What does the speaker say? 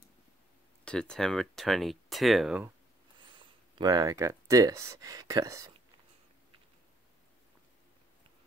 September 22, where I got this, cause.